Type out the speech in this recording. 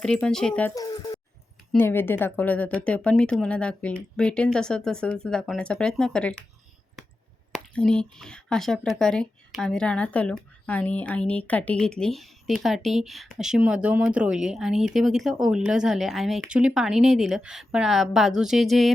रात्री पण शेतात नैवेद्य दाखवला जातो, ते पण मी तुम्हाला दाखवेल. भेटेल तसं तसं तसं दाखवण्याचा प्रयत्न करेल. आणि अशा प्रकारे आम्ही रानात आलो आणि आईने एक काठी घेतली. ती काठी अशी मधोमध रोवली आणि इथे बघितलं ओलं झालं आहे. आम्ही ॲक्च्युली पाणी नाही दिलं, पण बाजूचे जे.